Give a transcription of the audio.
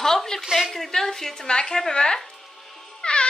Hopelijk leuk de beelden te maken hebben we.